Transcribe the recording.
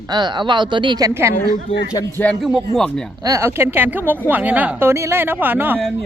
เออเอาเว้าตัวนี้แคนแคน เอาตัวแคนแคนคือหมกหมวกเนี่ย เออเอาแคนแคนคือหมกห่วงนี่เนาะตัวนี้เลยเนาะพ่อเนาะ แม่น